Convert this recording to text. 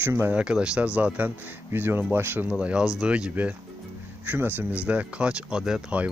Düşünmeyin arkadaşlar, zaten videonun başlığında da yazdığı gibi kümesimizde kaç adet hayvan.